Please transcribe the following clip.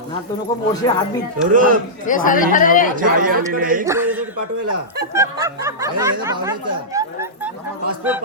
ना तो नको मोडशी हात बी. आई आलेली आहे. पाठवायला पासपोर्ट.